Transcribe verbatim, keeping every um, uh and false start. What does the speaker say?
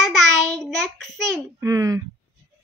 Direction. हम्म.